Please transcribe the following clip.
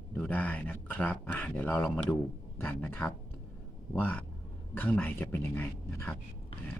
ดูได้นะครับเดี๋ยวเราลองมาดูกันนะครับ ว่า ข้างในจะเป็นยังไงนะครับ